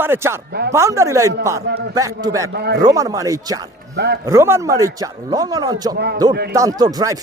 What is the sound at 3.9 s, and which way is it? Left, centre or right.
Speech, right.